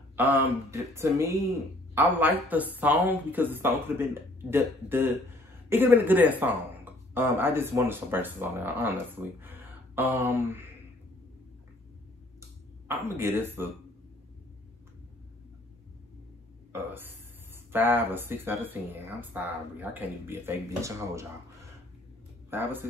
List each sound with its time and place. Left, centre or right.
0.1 s speech: centre
12.4 s a sound: centre
16.7 s speech: centre
22.5 s speech: centre